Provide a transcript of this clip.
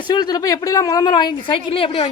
ஸ்ரீவில்லிபுத்தூர்ல போய் எப்படிலாம் முதல் முதல்ல வாங்கி சைக்கிள்லேயே எப்படி வாங்கி?